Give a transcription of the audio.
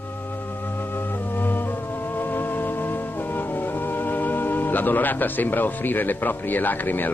L'Addolorata sembra offrire le proprie lacrime al